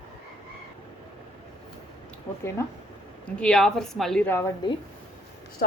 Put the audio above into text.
ఓకేనా? ఇంక ఈ ఆఫర్స్ మళ్ళీ రావండి.